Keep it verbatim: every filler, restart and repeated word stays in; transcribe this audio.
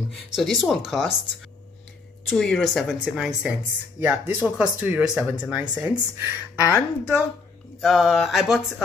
So this one cost two euro seventy-nine cents. Yeah, this one cost two euro seventy-nine cents. And uh, I bought.